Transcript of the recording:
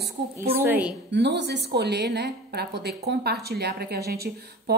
Por nos escolher, né? Para poder compartilhar, para que a gente possa.